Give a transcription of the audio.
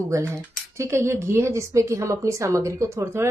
Google है, ठीक है। ये घी है जिसमें कि हम अपनी सामग्री को थोड़ा थोड़ा।